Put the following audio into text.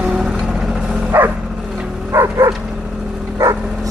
(no speech)